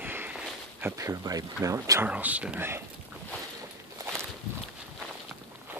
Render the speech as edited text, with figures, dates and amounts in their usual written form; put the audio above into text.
Up here by Mount Charleston.